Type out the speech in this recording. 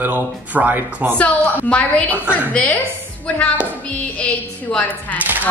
Little fried clump. So my rating for this would have to be a 2 out of 10.